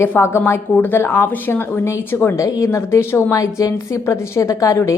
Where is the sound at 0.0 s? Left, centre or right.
Left.